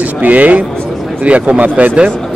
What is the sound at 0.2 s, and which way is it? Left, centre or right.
Speech, right.